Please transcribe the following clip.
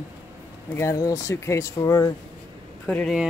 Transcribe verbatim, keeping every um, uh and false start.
I got a little suitcase for her. Put it in.